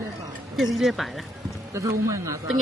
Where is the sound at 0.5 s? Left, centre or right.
Centre.